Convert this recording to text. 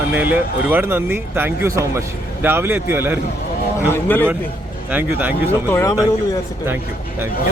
വന്നതിൽ ഒരുപാട് നന്ദി. Thank you so much. രാവിലെ എത്തിയോ എല്ലാവരും? Thank you, thank you so much. Thank you, thank you.